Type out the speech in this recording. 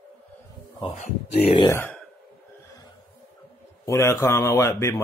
Oh, dear. Would I call my white baby?